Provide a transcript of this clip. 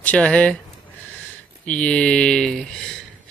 बच्चा है ये।